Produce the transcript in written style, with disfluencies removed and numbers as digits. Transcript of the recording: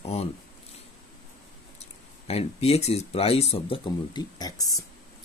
On, and Px is price of the commodity X.